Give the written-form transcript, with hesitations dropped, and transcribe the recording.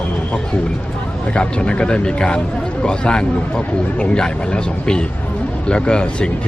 ของหลวงพ่อคูณนะครับฉะนั้นก็ได้มีการก่อสร้างหลวงพ่อคูณองค์ใหญ่มาแล้ว2 ปี แล้วก็สิ่งที่